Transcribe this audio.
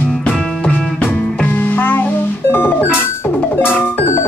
Hi.